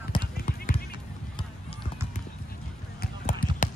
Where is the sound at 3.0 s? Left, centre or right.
Left.